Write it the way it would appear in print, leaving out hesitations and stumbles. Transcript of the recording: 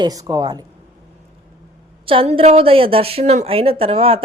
చేసుకోవాలి. చంద్రోదయ దర్శనం అయిన తర్వాత.